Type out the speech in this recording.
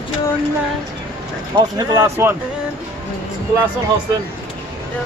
Halston, hit the last one. Hit the last one, Halston.